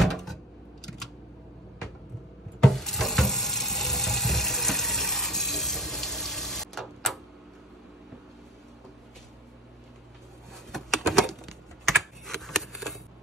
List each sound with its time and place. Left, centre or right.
0.0 s a sound: centre
0.8 s camera: centre
2.6 s water tap: centre
10.7 s typing: centre